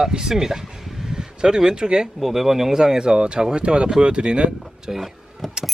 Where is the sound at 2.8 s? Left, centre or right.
Right.